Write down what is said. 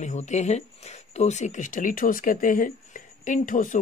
में होते हैं तो उसे क्रिस्टलीय ठोस कहते हैं। इन ठोसों।